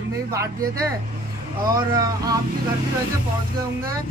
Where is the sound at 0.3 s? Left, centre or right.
Centre.